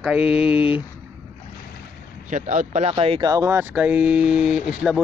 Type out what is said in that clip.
Kay shout out pala kay Kaungas, kay Isla.